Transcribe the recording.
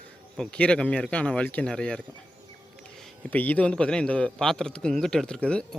இப்போ கீரை கம்மியாக இருக்குது, ஆனால் வலிக்க நிறையா இருக்கும். இப்போ இது வந்து பார்த்திங்கன்னா இந்த பாத்திரத்துக்கு இங்கிட்டு எடுத்துருக்குது.